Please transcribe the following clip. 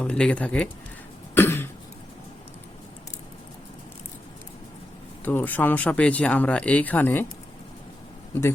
লেগে থাকে। তো সমস্যা পেয়েছি আমরা এইখানে।